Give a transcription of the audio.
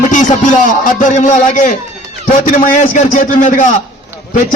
Committee సభ్యుల ఆధ్వర్యంలో అలాగే పోతిన మహేష్ గారి చేతుల మీదుగా.